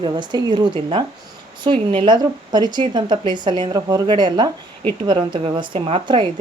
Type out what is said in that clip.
ವ್ಯವಸ್ಥೆ ಇರುವುದಿಲ್ಲ. ಸೊ ಇನ್ನೆಲ್ಲಾದರೂ ಪರಿಚಯ ಇದ್ದಂಥ ಪ್ಲೇಸಲ್ಲಿ, ಅಂದರೆ ಹೊರಗಡೆ ಎಲ್ಲ ಇಟ್ಟು ಬರುವಂಥ ವ್ಯವಸ್ಥೆ ಮಾತ್ರ ಇದೆ.